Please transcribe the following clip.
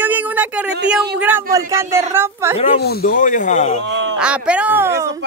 Yo vi en una carretilla un gran volcán de ropa. Pero abundó, hija. Ah, pero...